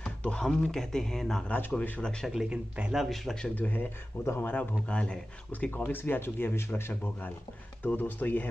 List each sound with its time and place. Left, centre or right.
0.0 s speech: centre
1.5 s speech: left
2.5 s a man's voice: centre
3.0 s a man's voice: centre
3.5 s speech: left
5.5 s speech: left